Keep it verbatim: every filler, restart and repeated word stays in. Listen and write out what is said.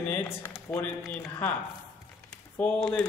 It, put it in half. Fold it.